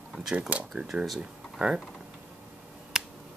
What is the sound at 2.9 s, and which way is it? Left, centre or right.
Finger snapping, centre.